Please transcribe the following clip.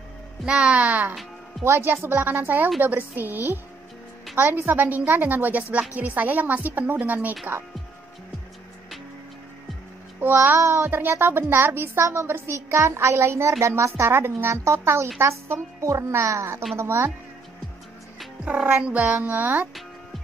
Nah, wajah sebelah kanan saya udah bersih. Kalian bisa bandingkan dengan wajah sebelah kiri saya yang masih penuh dengan makeup. Wow, ternyata benar bisa membersihkan eyeliner dan maskara dengan totalitas sempurna, teman-teman. Keren banget.